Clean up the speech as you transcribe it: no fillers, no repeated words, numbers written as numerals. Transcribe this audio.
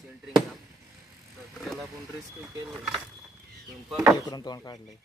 Centering काम, तर त्याला पण रेस्क्यू केलं. इकडून तोंड काढलंय.